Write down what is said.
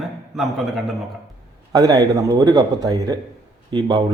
നമുക്കൊന്ന് കണ്ടു നോക്കാം. അതിനായിട്ട് നമ്മൾ 1 കപ്പ് തൈര് ഈ ബൗളിൽ.